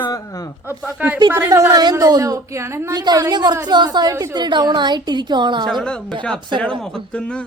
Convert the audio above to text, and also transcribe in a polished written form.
ഇപ്പൊ ഇത്തിരി ഡൗൺ ആയെന്ന് തോന്നുന്നു. ഓക്കെയാണ്. ഈ കഴിഞ്ഞ കുറച്ച് ദിവസമായിട്ട് ഇത്തിരി ഡൗൺ ആയിട്ടിരിക്കുവാണ് ആള്. പക്ഷെ അപ്സരയുടെ മുഖത്തുനിന്ന്.